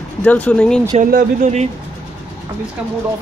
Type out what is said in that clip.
जल्द सुनेंगे इंशाल्लाह। अभी तो नहीं, अभी इसका मूड ऑफ।